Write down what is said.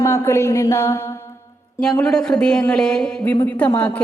ആത്മാക്കളിൽ നിന്ന് ഞങ്ങളുടെ ഹൃദയങ്ങളെ വിമുക്തമാക്കി.